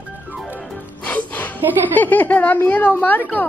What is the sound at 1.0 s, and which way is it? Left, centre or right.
Music, left.